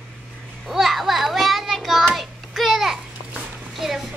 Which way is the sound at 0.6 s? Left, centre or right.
Centre.